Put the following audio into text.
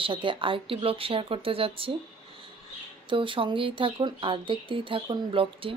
সাথে আরেকটি blog share করতে যাচ্ছি। তো সঙ্গেই থাকুন আর দেখতেই থাকুন ব্লগটি।